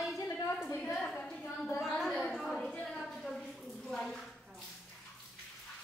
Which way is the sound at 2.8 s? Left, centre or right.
Centre.